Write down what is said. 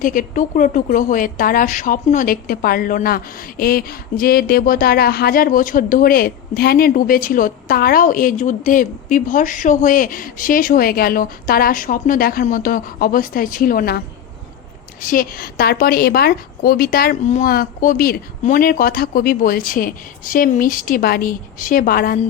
থেকে টুকরো টুকরো হয়ে তারা স্বপ্ন দেখতে পারল না। যে দেবতারা হাজার বছর ধরে ধ্যানে ডুবেছিল, তারাও এ যুদ্ধে বিভৎস হয়ে শেষ হয়ে গেল। তারা স্বপ্ন দেখার মতো অবস্থায় ছিল না। সে তারপরে এবার কবির মনের কথা কবি বলছে। সে মিষ্টি বাড়ি, সে বারান্দা।